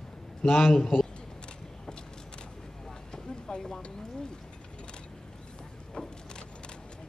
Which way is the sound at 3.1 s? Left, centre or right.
Left.